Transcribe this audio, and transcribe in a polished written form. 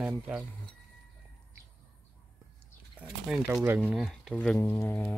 Em chơi mấy con trâu rừng nè, trâu rừng.